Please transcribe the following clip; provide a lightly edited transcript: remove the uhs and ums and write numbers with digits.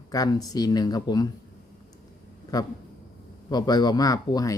กัน41ครับผม ครับ พอไปว่ามาปูให้